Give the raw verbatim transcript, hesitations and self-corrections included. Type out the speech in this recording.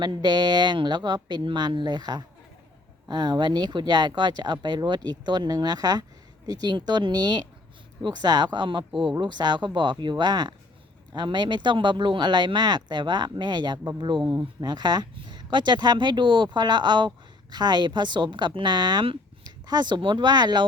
มันแดงแล้วก็เป็นมันเลยค่ะ วันนี้คุณยายก็จะเอาไปรดอีกต้นหนึ่งนะคะ ที่จริงต้นนี้ ลูกสาวก็เอามาปลูก ลูกสาวก็บอกอยู่ว่า ไม่ไม่ต้องบำรุงอะไรมาก แต่ว่าแม่อยากบำรุงนะคะ ก็จะทำให้ดูพอเราเอาไข่ผสมกับน้ำ ถ้าสมมติว่าเรา